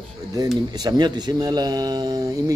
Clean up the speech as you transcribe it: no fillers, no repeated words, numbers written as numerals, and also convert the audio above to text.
Δεν είμαι, Σαμιώτης είμαι, αλλά είμαι.